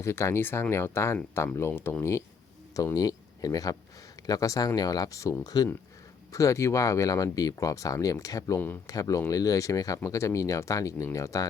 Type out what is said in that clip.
คือการที่สร้างแนวต้านต่ำลงตรงนี้ ตรงนี้เห็นไหมครับ แล้วก็สร้างแนวรับสูงขึ้น เพื่อที่ว่าเวลามันบีบกรอบสามเหลี่ยมแคบลงแคบลงเรื่อยๆใช่ไหมครับ มันก็จะมีแนวต้านอีกหนึ่งแนวต้าน